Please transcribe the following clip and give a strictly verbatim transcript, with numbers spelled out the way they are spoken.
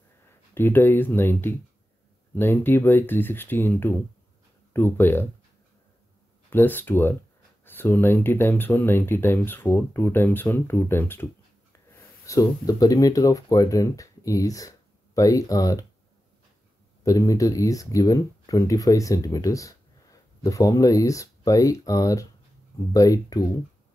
Theta is ninety. ninety by three sixty into two pi r plus two r. So ninety times one, ninety times four, two times one, two times two. So the perimeter of quadrant is pi r. Perimeter is given twenty-five centimeters. The formula is pi r by two.